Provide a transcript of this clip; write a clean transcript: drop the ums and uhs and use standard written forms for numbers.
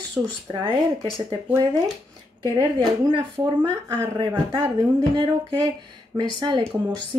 Sustraer, que se te puede querer de alguna forma arrebatar de un dinero que me sale como